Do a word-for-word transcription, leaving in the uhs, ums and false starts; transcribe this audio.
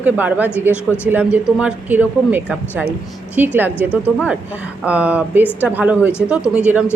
ওকে বারবার জিজ্ঞেস করছিলাম যে তোমার কীরকম মেকআপ চাই, ঠিক লাগছে তো তোমার, বেসটা ভালো হয়েছে তো, তুমি যেরকম।